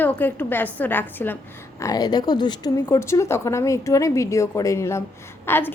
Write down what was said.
ওকে একটু ব্যস্ত রাখছিলাম। আর দেখো দুষ্টুমি করছিলো, তখন আমি একটুখানি ভিডিও করে নিলাম। আজকে।